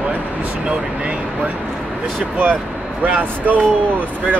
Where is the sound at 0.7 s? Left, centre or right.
Right.